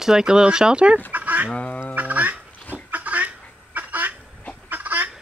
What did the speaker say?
You like a little shelter?